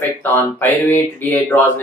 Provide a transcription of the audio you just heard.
Effect on pyruvate dehydrogenase.